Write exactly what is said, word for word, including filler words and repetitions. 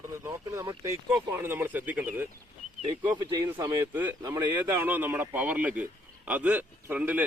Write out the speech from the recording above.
നോക്കുന്നത് നമ്മൾ take off ആണ് നമ്മൾ ശ്രദ്ധിക്കേണ്ടത്. ടേക്ക് ഓഫ് ചെയ്യുന്ന സമയത്ത് നമ്മൾ ഏതാണോ നമ്മുടെ പവർ ലെഗ്, അത് ഫ്രണ്ടിൽ.